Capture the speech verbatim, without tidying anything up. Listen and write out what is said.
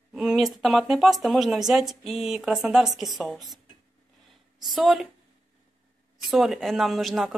Вместо томатной пасты можно взять и краснодарский соус. Соль. Соль нам нужна.